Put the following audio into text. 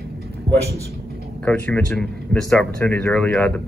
Questions? Coach, you mentioned missed opportunities earlier. I had the